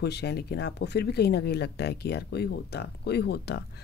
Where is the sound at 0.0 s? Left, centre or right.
Left.